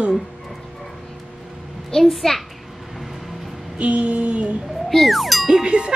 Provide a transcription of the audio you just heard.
Insect. E. Peace. E.